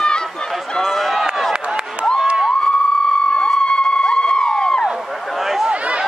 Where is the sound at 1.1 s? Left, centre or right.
Centre.